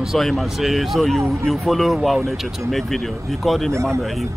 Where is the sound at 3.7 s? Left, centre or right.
Right.